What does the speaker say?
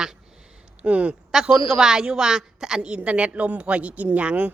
แต่คนก็ว่าอยู่ว่า ถ้าอันอินเทอร์เน็ตล่มข่อยสิกินหยัง